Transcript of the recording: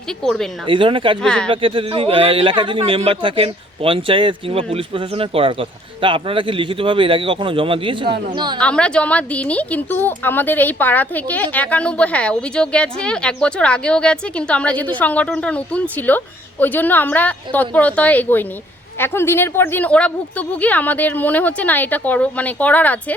করবেন না। এই ধরনের কাজ বেশিরভাগ ক্ষেত্রে যদি এলাকায় যিনি মেম্বার থাকেন, পঞ্চায়েত কিংবা পুলিশ প্রশাসনের করার কথা, তা আপনারা কি লিখিতভাবে এর আগে কখনো জমা দিয়েছেন? আমরা জমা দিইনি, কিন্তু আমাদের এই পাড়া থেকে 91, হ্যাঁ, অভিযোগ গেছে, এক বছর আগেও গেছে, কিন্তু আমরা যেহেতু সংগঠনটা নতুন ছিল ওই জন্য আমরা তৎপরতায় এগোইনি। এখন দিনের পর দিন ওরা ভুক্তভোগী, আমাদের মনে হচ্ছে না এটা করো মানে করার আছে।